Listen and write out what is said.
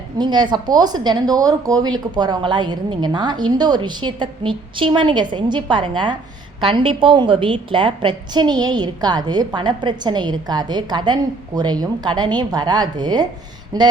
நீங்கள் சப்போஸ் தினந்தோறும் கோவிலுக்கு போகிறவங்களா இருந்தீங்கன்னா இந்த ஒரு விஷயத்தை நிச்சயமாக நீங்கள் செஞ்சு பாருங்கள். கண்டிப்பாக உங்கள் வீட்டில் பிரச்சனையே இருக்காது, பணப்பிரச்சனை இருக்காது, கடன் குறையும், கடனே வராது. இந்த